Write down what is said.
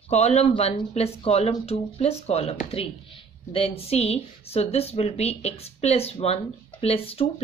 Column 1 plus column 2 plus column 3. Then see, so this will be x plus 1 plus 2.